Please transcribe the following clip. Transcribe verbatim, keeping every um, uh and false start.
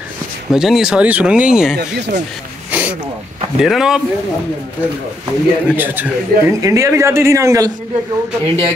भाईजान ये सारी सुरंगें ही हैं। डेरा नवाब, अच्छा अच्छा, इंडिया भी जाती थी ना अंकल? इंडिया।